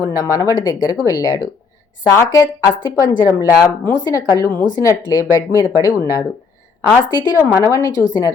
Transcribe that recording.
ఉన్న మనవడి దగ్గరకు వెళ్ళాడు. సాకేత్ అస్థిపంజరంలా మూసిన కళ్ళు మూసినట్లే బెడ్ మీద పడి ఉన్నాడు. ఆ స్థితిలో మనవణ్ణి చూసిన